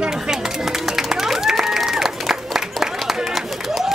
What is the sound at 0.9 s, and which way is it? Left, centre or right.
Applause, centre.